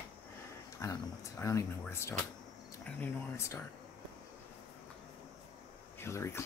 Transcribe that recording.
I don't know what to, I don't even know where to start. I don't even know where to start. Hillary